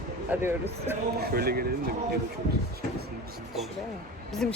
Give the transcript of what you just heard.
Arıyoruz. Şöyle gelelim de videoda çok çıkmasın. Şuraya mı? Bizim.